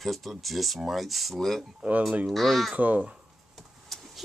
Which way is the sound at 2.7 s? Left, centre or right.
Right.